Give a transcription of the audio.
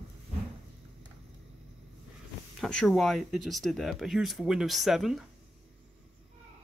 Not sure why it just did that, but here's for Windows 7.